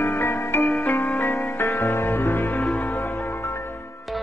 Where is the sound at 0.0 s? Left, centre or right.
Left.